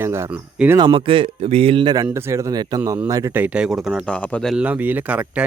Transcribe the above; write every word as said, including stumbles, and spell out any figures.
കാരണം. ഇനി നമുക്ക് വീലിന്റെ രണ്ട് സൈഡിൽ തന്നെ ഏറ്റവും നന്നായിട്ട് ടൈറ്റായി കൊടുക്കണം കേട്ടോ. അപ്പോൾ അതെല്ലാം വീല് കറക്റ്റായി.